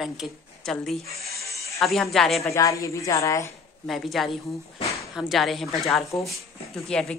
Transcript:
पहन के चल दी। अभी हम जा रहे हैं बाजार, ये भी जा रहा है, मैं भी जा रही हूँ। हम जा रहे हैं बाजार को क्योंकि एडविक।